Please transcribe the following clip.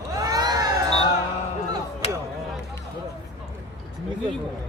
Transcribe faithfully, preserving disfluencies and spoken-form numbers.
아. 웬일이고.